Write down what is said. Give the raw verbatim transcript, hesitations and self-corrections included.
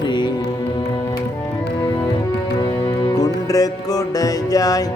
குன்று குடையாய்.